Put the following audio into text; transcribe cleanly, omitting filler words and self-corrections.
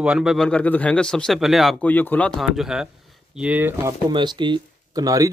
One by one करके दिखाएंगे। सबसे पहले आपको ये खुला थान जो है, ये आपको मैं इसकी किनारी।